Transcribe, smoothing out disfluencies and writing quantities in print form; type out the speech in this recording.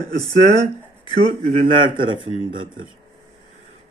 Isı Q ürünler tarafındadır.